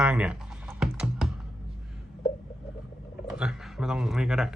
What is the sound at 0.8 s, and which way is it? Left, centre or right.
Computer keyboard, centre.